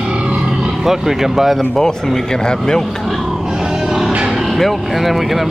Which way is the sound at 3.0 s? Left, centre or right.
Centre.